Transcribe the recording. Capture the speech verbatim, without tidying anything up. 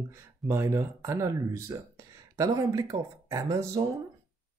Meine Analyse. Dann noch ein Blick auf Amazon.